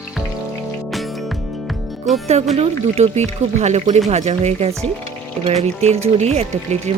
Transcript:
কোপ্তাগুলোর দুটো পিঠ খুব ভালো করে ভাজা হয়ে গেছে। এবার আমি তেল ঝরিয়ে একটা প্লেটের